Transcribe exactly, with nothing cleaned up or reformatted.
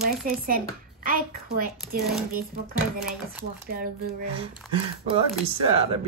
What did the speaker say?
What if I said, I quit doing baseball cards and I just walked out of the room? Well, I'd be sad. I'd be